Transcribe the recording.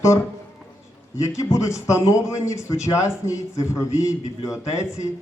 Які будуть встановлені в сучасній цифровій бібліотеці.